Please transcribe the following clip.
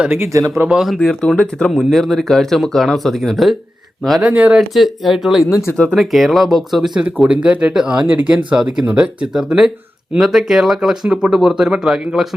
അല്ലെങ്കിൽ ജനപ്രവാഹം തീർത്തുകൊണ്ട് ചിത്രം മുന്നേറുന്ന ഒരു കാഴ്ച നമുക്ക് കാണാൻ സാധിക്കുന്നുണ്ട്. നാലാം ഞായറാഴ്ച ആയിട്ടുള്ള ഇന്നും ചിത്രത്തിന് കേരള ബോക്സ് ഓഫീസിൽ ഒരു കൊടുങ്കാറ്റായിട്ട് ആഞ്ഞടിക്കാൻ സാധിക്കുന്നുണ്ട്. ചിത്രത്തിന് ഇന്നത്തെ കേരള കളക്ഷൻ റിപ്പോർട്ട് പുറത്തു വരുമ്പോൾ ട്രാക്കിംഗ് കളക്ഷൻ.